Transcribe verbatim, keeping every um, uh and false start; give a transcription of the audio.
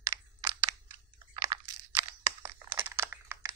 (no speech)